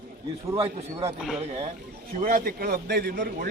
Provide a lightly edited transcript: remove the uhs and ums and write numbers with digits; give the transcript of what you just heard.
ಈ ಶುರುವಾಯಿತು ಶಿವರಾತ್ರಿವರೆಗೆ. ಶಿವರಾತ್ರಿ ಕಳೆದ 15 ದಿನವರೆಗೆ.